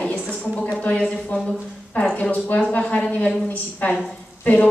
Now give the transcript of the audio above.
Hay estas convocatorias de fondo para que los puedas bajar a nivel municipal, pero